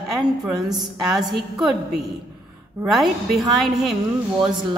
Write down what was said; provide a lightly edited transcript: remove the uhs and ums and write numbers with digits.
Entrance as he could be. Right behind him was